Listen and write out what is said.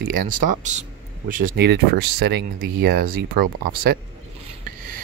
The end stops, which is needed for setting the Z-probe offset.